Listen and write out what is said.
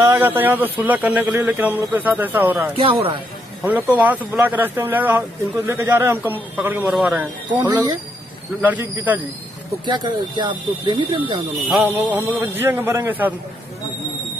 आया गया था यहाँ पे सुलह करने के लिए, लेकिन हम लोग के साथ ऐसा हो रहा है। क्या हो रहा है? हम लोग को वहाँ से बुला के रास्ते में लेकर इनको लेके जा रहे हैं, हमको पकड़ के मरवा रहे हैं। कौन है ये? लड़की के पिताजी। तो क्या आप तो प्रेमी प्रेम क्या दोनों? हाँ, हम लोग जिएंगे मरेंगे साथ।